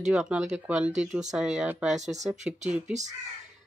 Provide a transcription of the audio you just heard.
যদিও আপোনালোকে কোৱালিটিটো চাই, ইয়াৰ প্ৰাইচ হৈছে 50 ৰুপিজ।